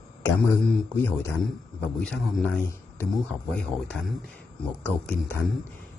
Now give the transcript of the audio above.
Cảm ơn quý hội thánh. Và buổi sáng hôm nay tôi muốn học với hội thánh một câu kinh thánh.